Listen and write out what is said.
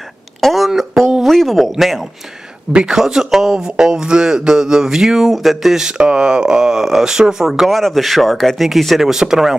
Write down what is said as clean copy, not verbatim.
Unbelievable. Now, because of the view that this surfer got of the shark, I think he said it was something around